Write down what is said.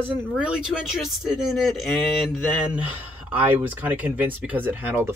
Wasn't really too interested in it, and then I was kind of convinced because it had all the